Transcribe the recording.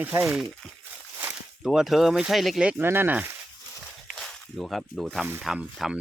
ไม่ใช่ ตัวเธอไม่ใช่เล็กๆนะนั่นน่ะ ดูครับ ดูทำ